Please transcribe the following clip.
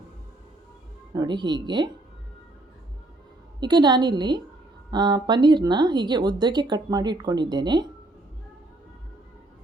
ನೋಡಿ ಹೀಗೆ. ಈಗ ನಾನಿಲ್ಲಿ ಪನ್ನೀರನ್ನ ಹೀಗೆ ಉದ್ದಕ್ಕೆ ಕಟ್ ಮಾಡಿ ಇಟ್ಕೊಂಡಿದ್ದೇನೆ.